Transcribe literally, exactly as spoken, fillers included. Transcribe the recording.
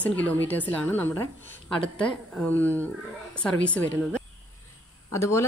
കിലോമീറ്റേഴ്സിലാണ് നമ്മുടെ അടുത്ത സർവീസ് വരുന്നത്. അതുപോലെ.